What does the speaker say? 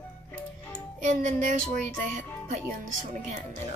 And then there's where they put you in the sorting hat, and then